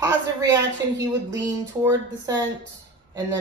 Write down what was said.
Positive reaction, he would lean toward the scent, and then